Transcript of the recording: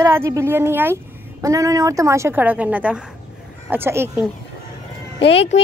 आधी बिल्लियाँ नहीं आई, वरना उन्होंने और तमाशा खड़ा करना था। अच्छा एक मिनट, एक मिनट।